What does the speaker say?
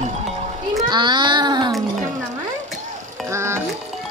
Ah. Lang naman. Ah.